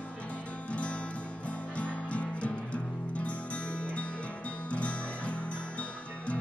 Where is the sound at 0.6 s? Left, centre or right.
Left.